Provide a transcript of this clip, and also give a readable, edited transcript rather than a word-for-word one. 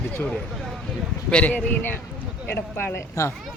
പേര്? എടപ്പാള്. ആ.